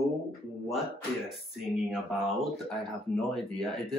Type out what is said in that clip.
What they're singing about, I have no idea. I